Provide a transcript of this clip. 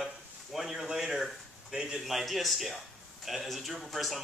1 year later, they did an IdeaScale. As a Drupal person, I'm